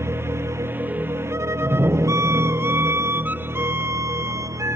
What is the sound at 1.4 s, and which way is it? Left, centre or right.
Music, right.